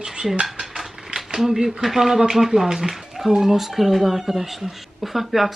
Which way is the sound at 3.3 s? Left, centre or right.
Right.